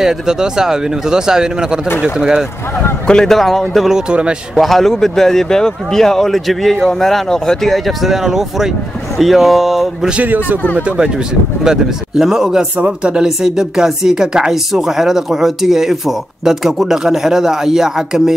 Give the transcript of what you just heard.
7 saac habeenimo, 7 saac habeenimona koronto ma joogto magaalada. Kolley dabcan waa un dab lagu tuuray meesha. Waxaa lagu badbaadiyey beebabka biyaha oo la jebiyey oo meelahan oo qaxootiga ay jabsadeen oo lagu furay iyo bulshadii u soo gurmatay unbaa jebisay, unbaa damisay. Lama oga sababta dhalisay dabkaasi ka kacay suuqa xerada qaxootiga ee Ifo. Dadka ku dhaqan xerada ayaa xakameeyey.